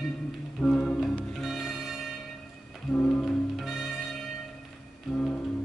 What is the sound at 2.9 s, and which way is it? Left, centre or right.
Music, centre.